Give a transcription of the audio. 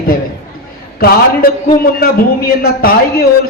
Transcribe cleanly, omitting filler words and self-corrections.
ಇದ್ದೇವೆ. ಕಾಲಿಡಕ್ಕೂ ಮುನ್ನ ಭೂಮಿಯನ್ನ ತಾಯಿಗೆ.